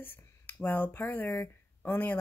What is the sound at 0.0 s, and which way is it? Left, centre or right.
Speech, left.